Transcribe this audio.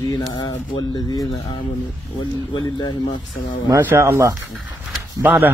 Walladina amanu walillahi ma fi samawati. Ma sha Allah. Baada.